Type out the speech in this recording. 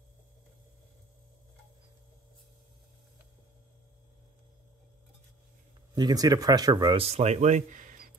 You can see the pressure rose slightly.